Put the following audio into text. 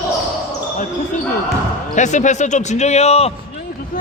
아니, 패스해줘야지. 패스 패스 좀 진정해요.